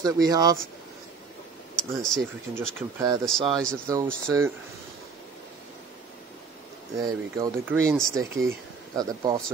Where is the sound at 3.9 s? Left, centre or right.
Centre.